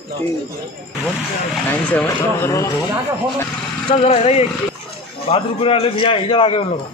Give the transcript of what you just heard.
97। चल जरा इधर ही। बहादुरपुरा वाले भैया इधर आ गए उन लोग।